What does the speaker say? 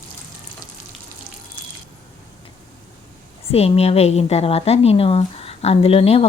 సేమియా వేగిన తర్వాత నేను అందులోనే